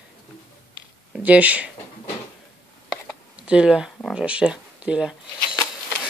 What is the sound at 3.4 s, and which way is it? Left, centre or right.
Speech, centre.